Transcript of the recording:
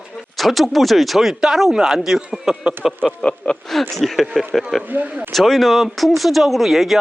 저쪽 보셔요. 저희 따라오면 안 돼요. 예. 저희는 풍수적으로 얘기.